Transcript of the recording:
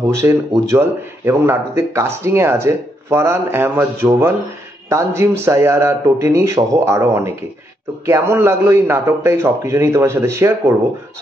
হোসেন উজ্জ্বল এবং নাটকটিতে কাস্টিংয়ে আছে ফারহান আহমদ জোভান, তানজিম সাইয়ারা তটিনী সহ আরও অনেকে। তো কেমন লাগলো এই নাটকটাই সব কিছু নিয়ে তোমার সাথে শেয়ার করবো।